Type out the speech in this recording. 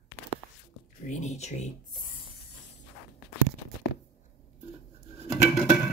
Greenie Treats.